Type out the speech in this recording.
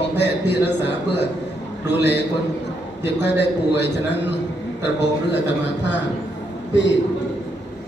แพทย์ที่รักษาเพื่อดูแลคนเจ็บไข้ได้ป่วยฉะนั้นกระผมหรืออาตมาภาพที่